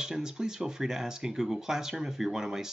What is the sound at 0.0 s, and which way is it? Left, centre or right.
Speech, centre.